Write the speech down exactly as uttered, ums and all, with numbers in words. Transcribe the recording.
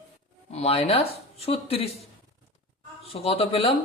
Minus ছত্রিশ। So কত পেলাম?